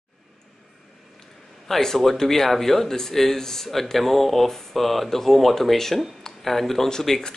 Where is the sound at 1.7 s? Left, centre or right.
Centre.